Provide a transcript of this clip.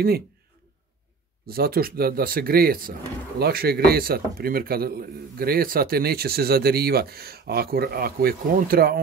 Zato što da se greca, lakše je grecat, na primjer kad grecate neće se zaderivat, a ako je kontra,